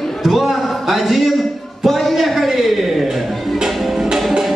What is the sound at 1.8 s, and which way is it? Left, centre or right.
Music, centre.